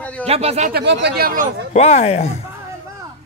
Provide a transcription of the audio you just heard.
Ya pasaste vos, pues, diablo. Vaya.